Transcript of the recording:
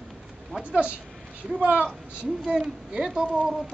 町田市シルバー親善ゲートボール。